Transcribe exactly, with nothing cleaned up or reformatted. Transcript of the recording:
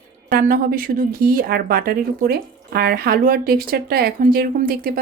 রান্না হবে শুধু ঘি আর বাটারের উপরে। আর হালুয়ার টেক্সচারটা এখন যেরকম দেখতে।